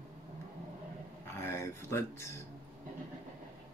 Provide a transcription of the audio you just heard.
I've let